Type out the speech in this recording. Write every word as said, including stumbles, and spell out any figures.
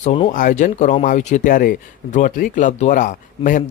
ઉત્સવનું આયોજન કરવામાં આવ્યું છે, ત્યારે રોટરી ક્લબ દ્વારા મહેમ.